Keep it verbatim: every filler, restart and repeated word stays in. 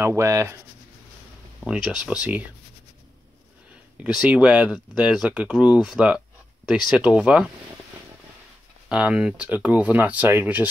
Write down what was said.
Now where, only just but see, you can see where there's like a groove that they sit over, and a groove on that side which is